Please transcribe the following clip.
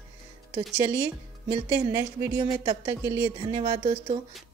तो चलिए मिलते हैं नेक्स्ट वीडियो में, तब तक के लिए धन्यवाद दोस्तों।